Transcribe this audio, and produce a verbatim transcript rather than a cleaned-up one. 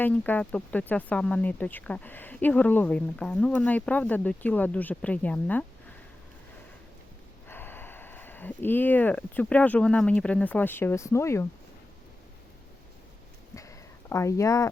Тобто ця сама ниточка, і горловинка. Ну, вона і правда до тіла дуже приємна. І цю пряжу вона мені принесла ще весною, а я